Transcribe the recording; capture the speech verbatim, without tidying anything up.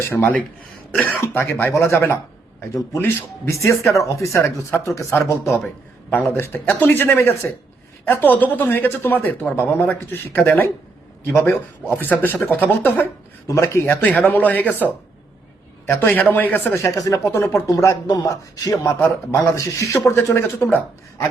দেশের মালিক, তাকে ভাই বলা যাবে না। একজন police BCS cadre officer একজন ছাত্রকে স্যার বলতে হবে। বাংলাদেশটা এত নিচে নেমে গেছে, এত অধপতন হয়ে গেছে তোমাদের। তোমার বাবা মারা কিছু শিক্ষা দেয় নাই কিভাবে অফিসারদের সাথে কথা বলতে হয়? তোমরা কি এতই হ্যাডামোলা হয়ে গেছো? এতই হ্যাডাম হয়ে গেছে, শেখ হাসিনা পতনের পর তোমরা একদম মাতার বাংলাদেশের শীর্ষ পর্যায়ে চলে গেছো তোমরা।